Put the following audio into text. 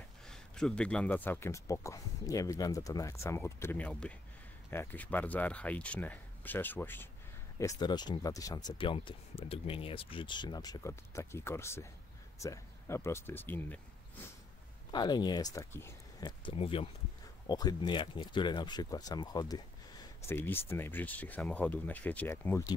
Przód wygląda całkiem spoko. Nie wygląda to na jak samochód, który miałby jakieś bardzo archaiczne przeszłość. Jest to rocznik 2005. Według mnie nie jest brzydszy na przykład od takiej Corsy C. Po prostu jest inny. Ale nie jest taki, jak to mówią, ohydny jak niektóre na przykład samochody z tej listy najbrzydszych samochodów na świecie, jak Multi.